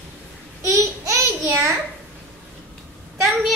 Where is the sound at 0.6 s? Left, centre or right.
Right.